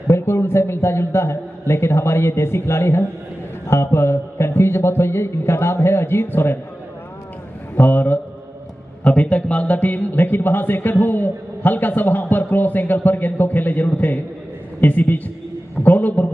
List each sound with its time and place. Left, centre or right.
0.0 s a man's voice: left
7.7 s a man's voice: left